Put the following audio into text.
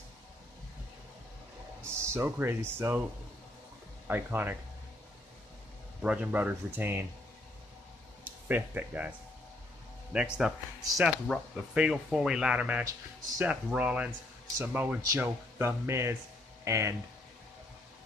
So crazy, so iconic. Bludgeon Brothers retain. Fifth pick, guys. Next up, the Fatal 4-Way Ladder Match. Seth Rollins, Samoa Joe, The Miz, and